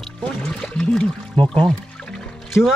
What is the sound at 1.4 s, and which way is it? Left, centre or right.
Speech, left.